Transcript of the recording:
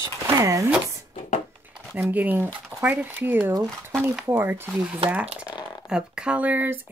Pens. And I'm getting quite a few, 24 to be exact, of colors.